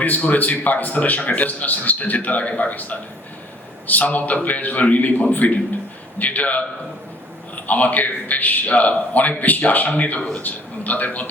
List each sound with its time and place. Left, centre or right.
0.0 s a man's voice: left